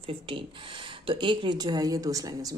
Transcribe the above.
15। तो एक रिज जो है ये दो सिलाइयों से।